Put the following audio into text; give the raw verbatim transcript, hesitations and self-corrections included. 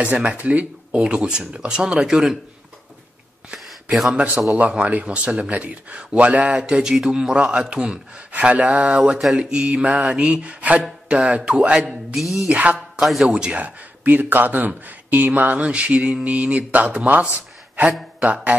Əzəmətli olduğu üçündür. Və sonra görün Peyğəmbər sallallahu aleyhi və səlləm nə deyir? وَلَا تَجِدُ امْرَأَةٌ حَلَاوَةَ الْاِيمَانِ حَتَّى تُؤَدِّي حَقَّ زَوْجِهَا. Bir qadın imanın şirinliyini dadmaz, hətta